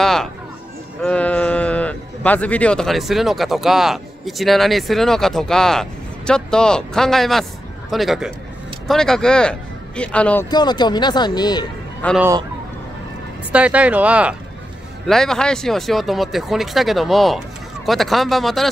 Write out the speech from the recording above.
バズビデオとかにするのかとか、17にするのかとか、ちょっと考えます。とにかく今日の今日皆さんに、伝えたいのは、ライブ配信をしようと思ってここに来たけども、こうやって看板も新し